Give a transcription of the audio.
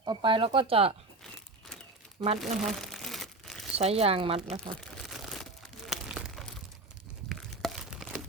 ต่อไปเราก็จะ มัดนะคะ ใช้ยางมัดนะคะ